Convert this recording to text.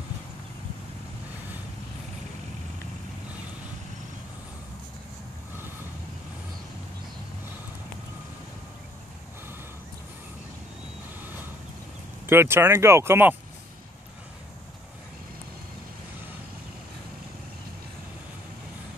Good, turn and go. Come on.